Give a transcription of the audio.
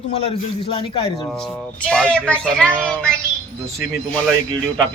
तुम्हाला रिझल्ट दिसला आणि काय रिझल्ट दिसला? 5 दिवसानं जशी मी तुम्हाला एक व्हिडिओ टाकला.